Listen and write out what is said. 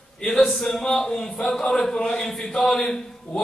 Idha semau infetaret, pra infitarin.